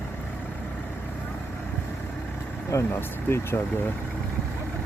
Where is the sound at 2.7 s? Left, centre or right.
Left.